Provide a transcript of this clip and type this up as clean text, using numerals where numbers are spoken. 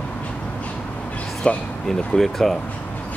Stuck in the courier car.